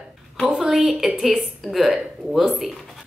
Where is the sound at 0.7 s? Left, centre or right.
Centre.